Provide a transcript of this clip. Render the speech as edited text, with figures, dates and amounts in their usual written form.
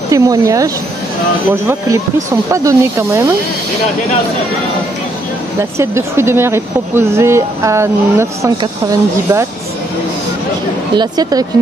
Témoignages. Bon, je vois que les prix sont pas donnés quand même. L'assiette de fruits de mer est proposée à 990 bahts. L'assiette avec une